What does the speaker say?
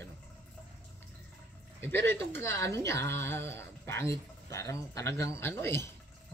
Ano. Eh, pero itong ano niya, pangit, parang talagang ano eh.